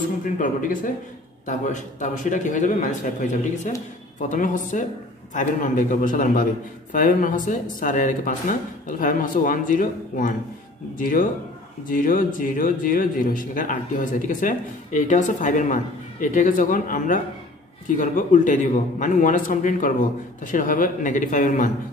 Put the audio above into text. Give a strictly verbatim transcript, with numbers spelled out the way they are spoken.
Complete করবো, ঠিক আছে? তারপর তারপর সেটা কী হয়ে যাবে? মাইনাস ফাইভ হয়ে যাবে, ঠিক আছে? প্রথমে হচ্ছে ফাইভের মান বের করবো সাধারণভাবে। ফাইভের মান হচ্ছে চার আর একে পাঁচ না? তাহলে ফাইভের মান হচ্ছে one zero one zero zero zero zero zero, সেখানে আটটি হয়েছে, ঠিক আছে? এইটা হচ্ছে ফাইভের মান। এটাকে যখন আমরা কী করবো, উল্টে দিব, মানে ওয়ান এস কমপ্লিট করবো, তা সেটা হবে নেগেটিভ ফাইভের মান।